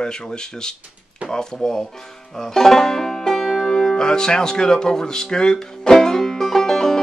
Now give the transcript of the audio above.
Special. It's just off the wall. It sounds good up over the scoop.